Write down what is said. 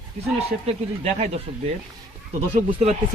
পিছনের শেপটা একটু যদি দেখাই দর্শকদের, তো দর্শক বুঝতে পারতেছে।